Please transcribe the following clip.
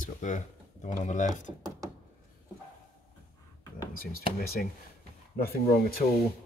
It's got the one on the left. That one seems to be missing. Nothing wrong at all.